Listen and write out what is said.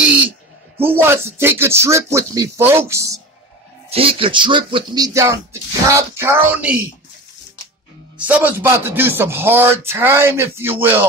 Who wants to take a trip with me, folks? Take a trip with me down to Cobb County. Someone's about to do some hard time, if you will.